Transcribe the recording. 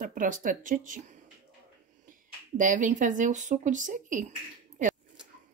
prostatite, devem fazer o suco disso aqui.